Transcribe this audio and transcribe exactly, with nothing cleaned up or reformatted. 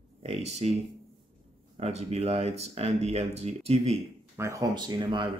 A C, R G B lights, and the L G T V, my home cinema.